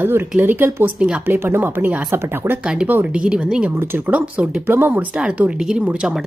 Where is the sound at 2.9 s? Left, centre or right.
Right.